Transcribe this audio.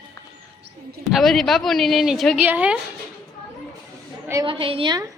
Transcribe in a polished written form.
આ બધી બાપુની ને એની જગ્યા હે. એવા હે ત્યાં.